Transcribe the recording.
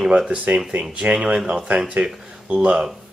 About the same thing, genuine, authentic love.